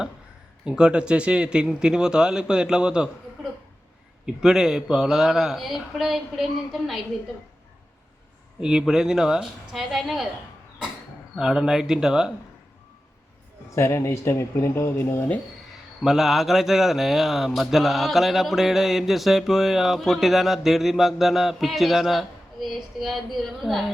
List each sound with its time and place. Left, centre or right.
0.6 s speech: centre
4.4 s speech: centre
8.6 s speech: centre
11.3 s speech: centre
13.7 s speech: left
16.0 s speech: centre